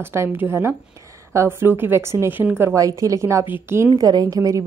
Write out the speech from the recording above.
Time जो है ना फ्लू की वैक्सीनेशन करवाई थी, लेकिन आप यकीन करें कि मेरी।